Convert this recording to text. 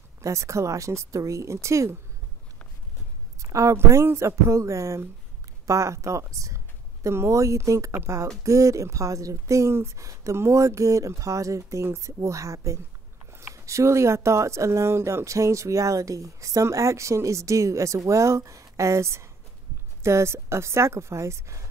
That's Colossians 3:2. Our brains are programmed by our thoughts. The more you think about good and positive things, the more good and positive things will happen. Surely our thoughts alone don't change reality. Some action is due as well as does of sacrifice.